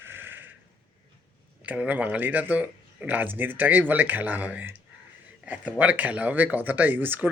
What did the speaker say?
কেননা বাঙালিরা তো রাজনীতিটাকেই বলে খেলা হবে। এতবার খেলা হবে কথাটা ইউজ।